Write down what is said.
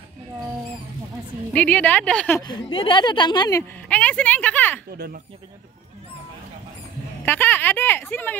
Makasih. Dia dada. Dia dada tangannya. Sini kakak. Itu ada anaknya kayaknya. Kakak, adek, sini mami.